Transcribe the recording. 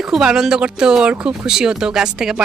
খুব আনন্দ করতো, ওর খুব খুশি হতো গাছ থেকে।